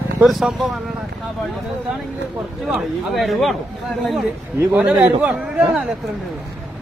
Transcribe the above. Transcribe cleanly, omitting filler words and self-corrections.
ഒരു സംഭവം. കുറച്ച് വേണം. ആ വരവ് വേണം. ഈ വരവ് വേണം.